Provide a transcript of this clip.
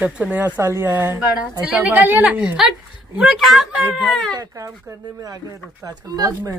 जब से नया साल ही आया है। बड़ा चलिए निकालिए ना। हट, पूरा क्या कर रहा है? घर का काम करने में आ गए दोस्तों, आजकल बहुत मेहनत।